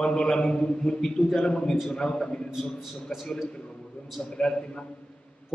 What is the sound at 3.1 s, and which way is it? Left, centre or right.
Speech, centre.